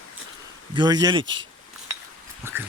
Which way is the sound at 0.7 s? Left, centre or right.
Centre.